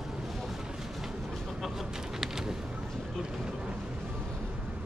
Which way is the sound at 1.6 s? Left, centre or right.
Centre.